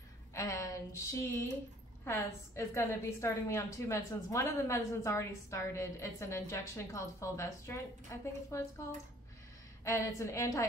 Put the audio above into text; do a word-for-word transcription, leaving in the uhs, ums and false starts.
And she has is gonna be starting me on two medicines. One of the medicines already started. It's an injection called fulvestrant, I think is what it's called. And it's an anti.